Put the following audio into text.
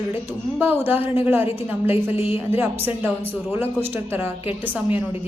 ತುಂಬ ಉದಾಹರಣೆಗಳು ಆ ರೀತಿ ನಮ್ಮ ಲೈಫಲ್ಲಿ, ಅಂದರೆ ups and downs, roller coaster ಥರ ಕೆಟ್ಟ ಸಮಯ ನೋಡಿದ್ದೀವಿ.